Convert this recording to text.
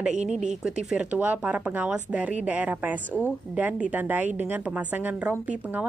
Ini diikuti virtual para pengawas dari daerah PSU dan ditandai dengan pemasangan rompi pengawas.